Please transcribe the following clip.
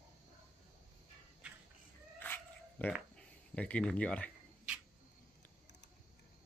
Đây, đây kim đường nhựa này.